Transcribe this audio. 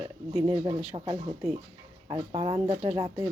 দিনের বেলা সকাল হতেই। আর বারান্দাটা রাতে।